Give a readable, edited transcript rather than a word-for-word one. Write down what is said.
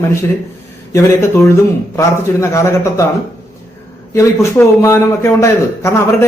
മനുഷ്യര് ഇവരെയൊക്കെ തൊഴുതും പ്രാർത്ഥിച്ചിരുന്ന കാലഘട്ടത്താണ് ഈ പുഷ്പവിമാനം ഒക്കെ ഉണ്ടായത്. കാരണം അവരുടെ